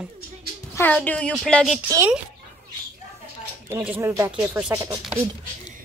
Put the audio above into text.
How do you plug it in? Let me just move back here for a second. Oh, dude.